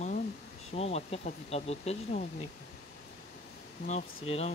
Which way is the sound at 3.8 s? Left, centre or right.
Left.